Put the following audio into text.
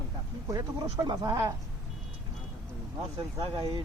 এত বড় শোল মাছ, হ্যাঁ। মাছের জায়গায়।